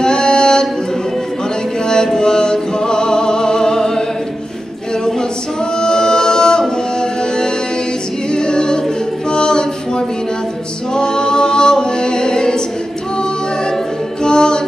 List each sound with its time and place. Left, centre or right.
0.0 s a capella: left
2.1 s music: left
5.8 s music: left
8.3 s a capella: left
14.2 s music: left